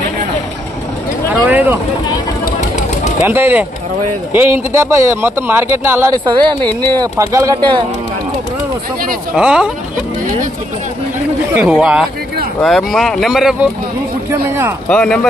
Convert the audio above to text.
65. ఎంత ఇది? 65. ఏ ఇంత దెబ్బ మొత్తం మార్కెట్ ని అల్లాడిస్తుంది. ఇన్ని పగ్గాలు కట్టే. నెంబర్ రేపు. నెంబర్.